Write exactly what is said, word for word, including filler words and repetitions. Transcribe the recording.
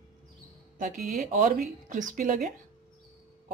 ताकि ये और भी क्रिस्पी लगे।